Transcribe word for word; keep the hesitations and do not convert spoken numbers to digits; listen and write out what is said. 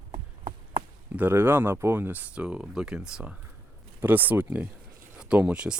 Дерев'яна повністю до кінця. Присутній в тому числі.